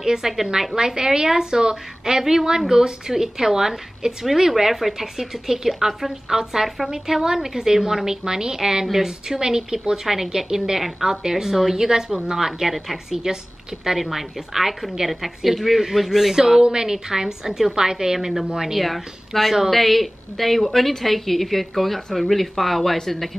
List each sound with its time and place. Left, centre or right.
0.0 s a woman's voice: centre
0.7 s a woman's voice: right
13.8 s a woman's voice: centre
18.8 s a woman's voice: centre